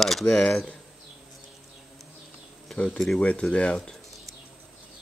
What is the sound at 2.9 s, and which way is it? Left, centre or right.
Speech, centre.